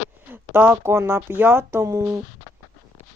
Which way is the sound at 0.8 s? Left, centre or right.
Right.